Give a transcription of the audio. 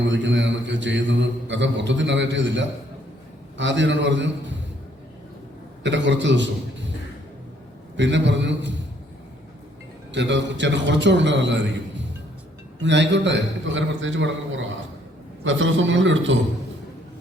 ഇതിങ്ങനെയാണൊക്കെ ചെയ്യുന്നത്. കഥ മൊത്തത്തിൽ നറേറ്റ് ചെയ്തില്ല. ആദ്യം എന്നോട് പറഞ്ഞു, ചേട്ടാ കുറച്ച് ദിവസം. പിന്നെ പറഞ്ഞു, ചേട്ടാ ചേട്ടാ കുറച്ചുകൂടെ നല്ലതായിരിക്കും. ഞാൻ ആയിക്കോട്ടെ, ഇപ്പൊ അങ്ങനെ പ്രത്യേകിച്ച് പടങ്ങൾ കുറവാണ്, ഇപ്പൊ എത്ര ദിവസം വേണമെങ്കിലും എടുത്തോ.